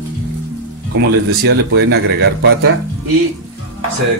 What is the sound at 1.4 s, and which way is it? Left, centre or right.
Speech, right.